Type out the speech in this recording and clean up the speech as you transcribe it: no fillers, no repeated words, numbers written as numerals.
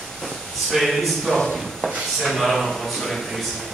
Sve je isto, sem naravno profesora integrisanih.